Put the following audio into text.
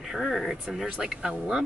hurts, and there's like a lump.